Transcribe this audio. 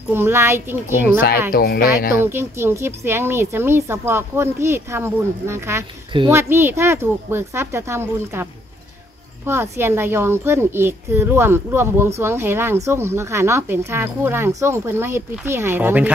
กลุ่มไลน์จริงๆ กลุ่ม นะคะ สายตรงเลยนะ สายตรงจริงๆ คลิปเสียงนี่จะมีเฉพาะคนที่ทำบุญนะคะ คือง วดนี้ถ้าถูกเบิกทรัพย์จะทำบุญกับพ่อเซียนระยองเพิ่นอีก คือร่วมบวงสรวงให้ร่างทรงเนาะค่ะเนาะ เป็นค่าครูร่างทรงเพิ่นมาเฮ็ดพิธีให้ อ๋อ เป็น